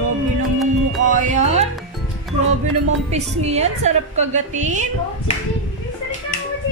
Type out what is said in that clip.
Grabe naman mukha yan. Grabe naman pisngi yan. Sarap kagatin.